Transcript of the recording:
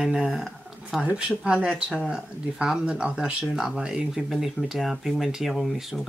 Eine zwar hübsche Palette, die Farben sind auch sehr schön, aber irgendwie bin ich mit der Pigmentierung nicht so